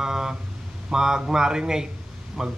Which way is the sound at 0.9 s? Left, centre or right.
Centre.